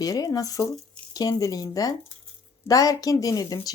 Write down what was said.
Beri nasıl kendiliğinden daha erken denedim.